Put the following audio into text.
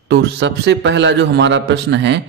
तो सबसे पहला जो हमारा प्रश्न है,